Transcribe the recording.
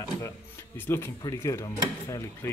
But it's looking pretty good. I'm fairly pleased.